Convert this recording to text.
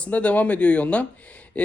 Devam ediyor yoluna.